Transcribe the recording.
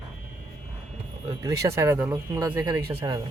রিক্সা ছাড়া দাও, looking glass দেখে রিক্সা ছাড়া দাও।